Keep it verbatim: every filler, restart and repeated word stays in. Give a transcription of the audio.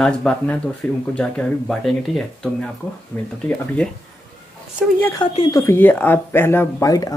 आज बांटना है, तो फिर उनको जाके अभी बांटेंगे, ठीक है। तो मैं आपको मिलता हूँ, ठीक है। अभी ये सेवैयाँ खाते हैं, तो फिर ये आप पहला बाइट।